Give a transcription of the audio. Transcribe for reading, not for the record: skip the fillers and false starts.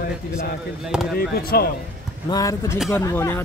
यति बेला खेल भइरहेको छ। नआएर त ठिक गर्नुभयो भने।